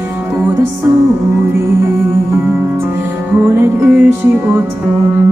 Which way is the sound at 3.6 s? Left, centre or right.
Right.